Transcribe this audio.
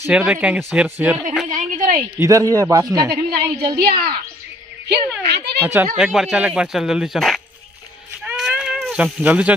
शेर देख के आएंगे, शेर, शेर। शेर देखने जाएंगे जरा। इधर ही है पास में। देखने जाएंगे, जल्दी आ। फिर आते नहीं। हाँ, चल, एक बार चल, एक बार चल, जल्दी चल। चल, जल्दी चल।